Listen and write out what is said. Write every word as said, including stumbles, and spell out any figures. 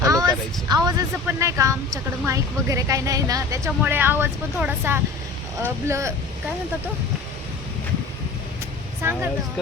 आवाज करायचं. आवाजाचं पण नाही का, आमच्याकडे माईक वगैरे काही नाही ना, त्याच्यामुळे आवाज पण थोडासा ब्ल काय म्हणतात तो, सांगा. आवाज.